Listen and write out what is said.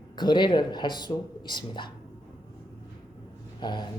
거래를 할 수 있습니다.